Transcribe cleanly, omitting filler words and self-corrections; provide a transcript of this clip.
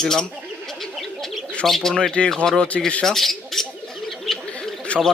দিলাম। সম্পূর্ণ এটি ঘরোয়া চিকিৎসা। সবার।